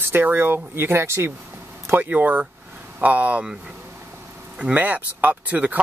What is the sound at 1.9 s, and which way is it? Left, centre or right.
Speech, right.